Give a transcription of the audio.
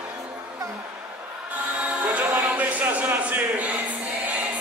Kwadwo ma no Big Selassie.